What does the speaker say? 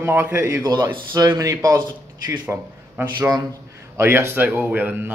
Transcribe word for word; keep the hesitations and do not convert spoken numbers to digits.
Market, you got like so many bars to choose from. Restaurants. Oh, yesterday, oh, we had a